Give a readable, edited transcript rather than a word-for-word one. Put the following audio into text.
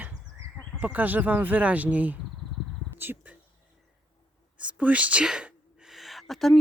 Pokażę Wam wyraźniej. Cip. Spójrzcie. A tam